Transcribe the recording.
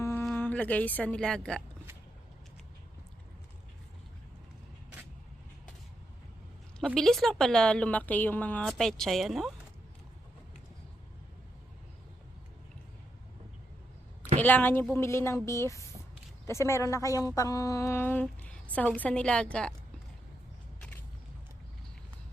Lagay sa nilaga. Mabilis lang pala lumaki yung mga pechay, ano? Kailangan niyo bumili ng beef. Kasi meron na kayong pang sahog sa nilaga.